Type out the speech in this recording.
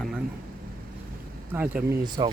นั้น น่าจะมีสอง